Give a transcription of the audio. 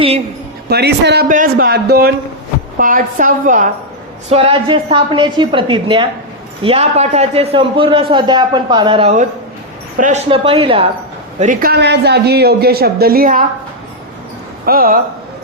परिसराभ्यास भाग 2, पाठ 6वा, स्वराज्य स्थापनेची प्रतिज्ञा या पाठाचे संपूर्ण स्वाध्याय आपण पाहणार आहोत. प्रश्न पहिला, रिकाम्या जागी योग्य शब्द लिहा. अ.